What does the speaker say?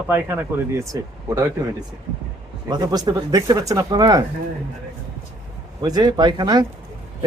পায়খানা করে দিয়েছে। ওটাও একটু মেডিসিন। কথা বুঝতে দেখতে পাচ্ছেন আপনারা? ওই যে পায়খানা।